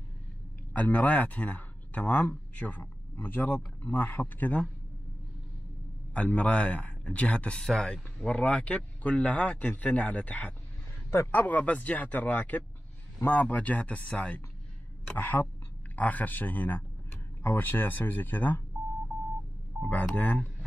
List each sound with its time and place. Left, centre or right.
0.7 s speech: left
6.1 s speech: centre
11.1 s a man's voice: left
11.4 s speech: left
19.8 s speech: left